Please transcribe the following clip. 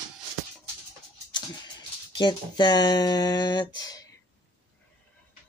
Get that.